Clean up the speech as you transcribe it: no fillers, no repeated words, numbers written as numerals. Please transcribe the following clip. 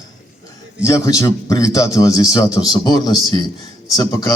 Я хочу привітати вас зі святом Соборності. Це показує.